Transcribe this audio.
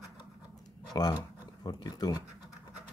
Wow, 42.